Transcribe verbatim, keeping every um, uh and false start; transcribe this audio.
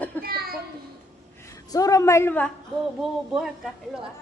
솔 엄마 일로 와. 뭐, 뭐, 뭐 할까? 일로 와.